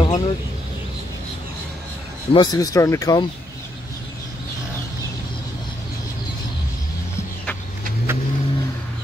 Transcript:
The Mustang is starting to come.